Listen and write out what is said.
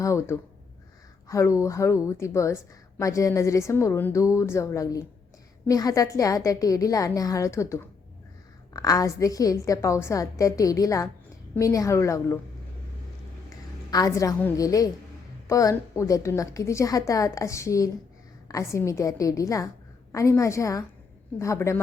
होतो. हळूहळू ती बस माझ्या नजरेसमोरून दूर जाऊ लागली. मी हातातल्या त्या टेडीला न्याहाळत होतो. आज देखील त्या पावसात त्या टेडीला मी न्याहाळू लागलो. आज राहून गेले, पण उद्या तू नक्की तिच्या हातात असशील, असे मी त्या टेडीला आणि माझ्या भाबड्या.